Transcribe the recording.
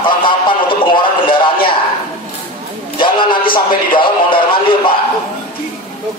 Kelengkapan untuk pengeluaran kendaraannya. Jangan nanti sampai di dalam mondar-mandir, Pak.